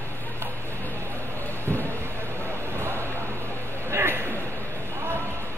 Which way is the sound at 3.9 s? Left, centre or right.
Right.